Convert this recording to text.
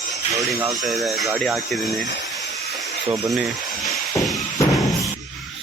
Loading ಆಗ್ತಾ ಇದೆ, ಗಾಡಿ ಹಾಕಿದ್ದೀನಿ. ಸೊ ಬನ್ನಿ.